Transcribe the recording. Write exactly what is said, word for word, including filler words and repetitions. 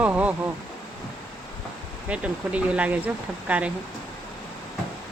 હો હો, પેટ્રોલ ખૂટી ગયું લાગે છે, ઠપકારે છે.